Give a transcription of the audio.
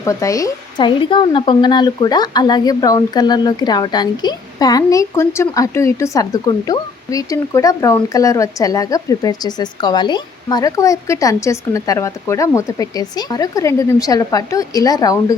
పోతాయి. సైడ్గా ఉన్న పొంగనాలు కూడా అలాగే బ్రౌన్ కలర్లోకి రావడానికి ప్యాన్ని కొంచెం అటు ఇటు సర్దుకుంటూ వీటిని కూడా బ్రౌన్ కలర్ వచ్చేలాగా ప్రిపేర్ చేసేసుకోవాలి. మరొక వైపుకి టర్న్ చేసుకున్న తర్వాత కూడా మూత పెట్టేసి మరొక 2 నిమిషాల పాటు ఇలా రౌండ్.